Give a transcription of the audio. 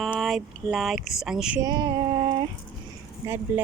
Likes, and share. God bless.